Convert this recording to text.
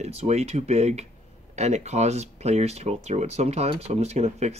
It's way too big, and it causes players to go through it sometimes. So I'm just going to fix